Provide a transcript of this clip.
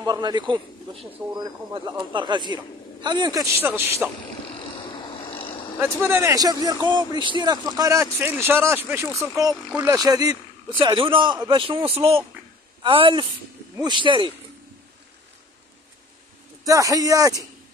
مرنا لكم باش نصوروا لكم هاد الأمطار غزيرة. حاليا كتشتغل الشتاء. أتمنى الإعجاب ديالكم، الاشتراك في القناة، تفعيل الجرس باش يوصلكم كل جديد، وساعدونا باش نوصلوا 1000 مشترك. تحياتي.